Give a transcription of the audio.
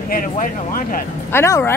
Had to wait in a long time. I know, right?